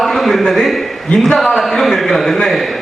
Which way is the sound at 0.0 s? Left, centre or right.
Centre.